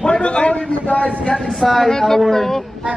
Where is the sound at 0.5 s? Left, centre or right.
Left.